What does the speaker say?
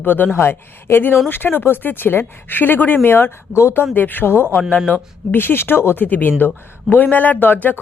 উদ্বোধন হয়। এদিন অনুষ্ঠানে উপস্থিত ছিলেন শিলিগুড়ি মেয়র গৌতম দেব সহ অন্যান্য বিশিষ্ট অতিথিবৃন্দ। বইমেলার দরজা।